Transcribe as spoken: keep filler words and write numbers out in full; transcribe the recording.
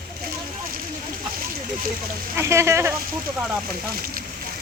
Photo काढा आपण, थांब.